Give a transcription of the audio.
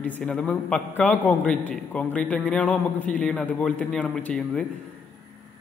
Design. അത് നമ്മൾ പക്കാ കോൺക്രീറ്റ് എങ്ങനെയാണോ നമുക്ക് ഫീൽ ചെയ്യുന്നത് അതുപോലെ തന്നെയാണ് നമ്മൾ ചെയ്യുന്നത്.